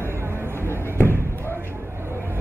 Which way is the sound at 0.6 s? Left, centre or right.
Left.